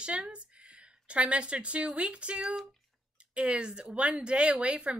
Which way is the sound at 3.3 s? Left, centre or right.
Right.